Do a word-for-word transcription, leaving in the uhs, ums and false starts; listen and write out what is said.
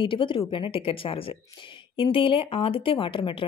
ഇരുപത് രൂപയാണ് ticket charge. ഇന്ത്യയിലെ ആദ്യത്തെ വാട്ടർ മെട്രോ.